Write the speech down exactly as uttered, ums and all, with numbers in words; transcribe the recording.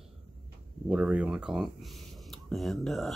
Whatever you wanna call it. And, uh,